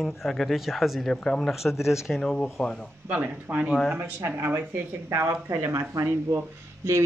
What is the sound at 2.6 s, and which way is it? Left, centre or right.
Speech, centre.